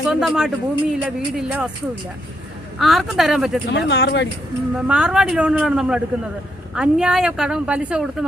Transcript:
സ്വന്തമായിട്ട് ഭൂമിയില്ല, വീടില്ല, വസ്തുവില്ല, ആർക്കും തരാൻ പറ്റത്തില്ല. മാർവാടി ലോണുകളാണ് നമ്മൾ എടുക്കുന്നത്. അന്യായ കടം പലിശ കൊടുത്ത്.